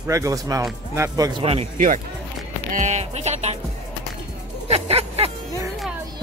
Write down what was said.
Regular smile, not Bugs Bunny. He like,